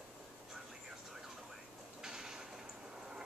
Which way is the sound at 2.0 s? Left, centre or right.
Centre.